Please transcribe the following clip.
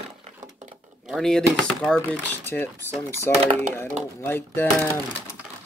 Or any of these garbage tips. I'm sorry, I don't like them.